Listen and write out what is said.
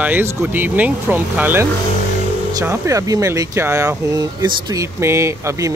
Guys, good evening from Thailand. जहाँ पे अभी मैं लेके आया हूँ इस स्ट्रीट में अभी।